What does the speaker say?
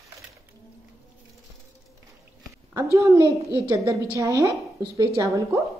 अब जो हमने ये चद्दर बिछाया है उस पे चावल को।